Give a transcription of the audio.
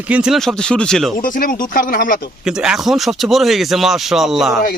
কিনছিলেন সবচেয়ে শুরু ছিল, ছোট ছিল এবং দুধ খাওয়ার জন্য হামলা তো, কিন্তু এখন সবচেয়ে বড় হয়ে গেছে মাশাআল্লাহ।